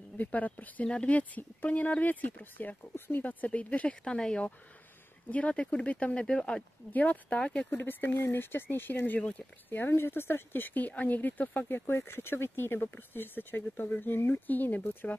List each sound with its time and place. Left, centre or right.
0.2 s speech: left
0.8 s speech: left
4.0 s speech: centre
6.2 s speech: centre
6.9 s speech: left
7.7 s speech: left